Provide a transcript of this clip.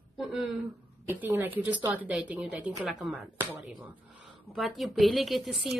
Dating, like you just started dating, you're dating for like a month or whatever. But you barely get to see.